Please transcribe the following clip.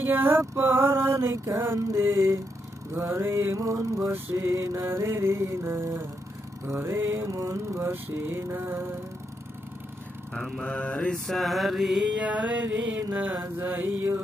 পরাণ কান্দে, ঘরে মন বসে না রে রিনা, ঘরে মন বসে না। আমার সারিয়ার রিনা যাইও।